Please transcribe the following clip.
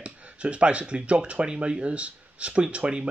So it's basically jog 20 metres, sprint 20